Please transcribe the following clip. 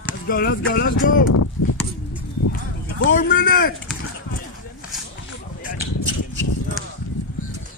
Let's go, let's go, let's go. 4 minutes.